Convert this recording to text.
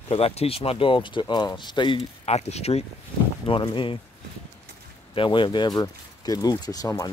Because I teach my dogs to stay out the street. You know what I mean? That way if they ever get loose or something, I